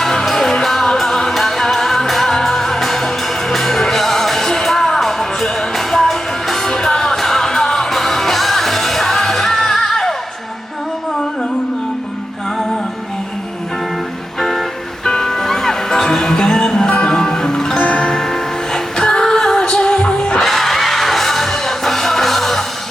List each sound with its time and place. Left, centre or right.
0.0 s music: centre
15.0 s music: centre
20.4 s music: centre